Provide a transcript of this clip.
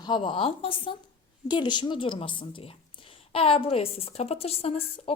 Hava almasın, gelişimi durmasın diye. Eğer burayı siz kapatırsanız o